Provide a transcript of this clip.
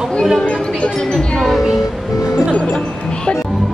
Wala ko ng picture na drawing.